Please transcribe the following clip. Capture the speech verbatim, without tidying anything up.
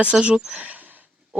Сажу.